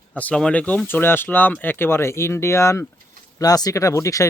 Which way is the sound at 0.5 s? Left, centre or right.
Left.